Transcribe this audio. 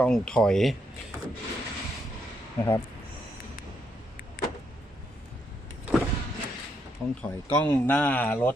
กล้องถอย นะครับ กล้องถอยกล้องหน้ารถ